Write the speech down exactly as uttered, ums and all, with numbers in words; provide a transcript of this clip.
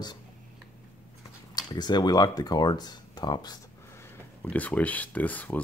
Like I said, we like the cards, Topps. We just wish this was.